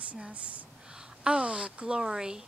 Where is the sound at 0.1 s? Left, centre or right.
Right.